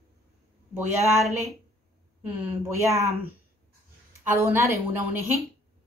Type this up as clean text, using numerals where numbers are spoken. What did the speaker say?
Voy a darle, voy a donar en una ONG.